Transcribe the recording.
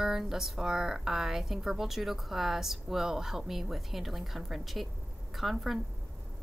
Learned thus far, I think verbal judo class will help me with handling.